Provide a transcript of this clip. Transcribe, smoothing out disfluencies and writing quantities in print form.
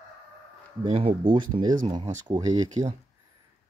Bem robusto mesmo, ó, as correias aqui, ó.